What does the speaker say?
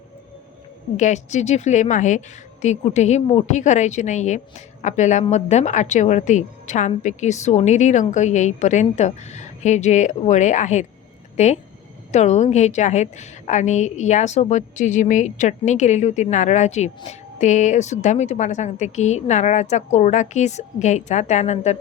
गॅसची जी फ्लेम आहे ती कुठेही मोठी करायची नाही आहे. आपल्याला मध्यम आचेवरती छानपैकी सोनेरी रंग येईपर्यंत हे जे वडे आहेत ते तळून घ्यायचे आहेत. आणि यासोबतची जी मी चटणी केलेली होती नारळाची, ते सुद्धा मी तुम्हाला सांगते की नारळाचा कोरडा किस घ्यायचा, त्यानंतर.